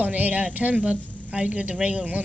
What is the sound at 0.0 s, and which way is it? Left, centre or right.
A woman's voice, right.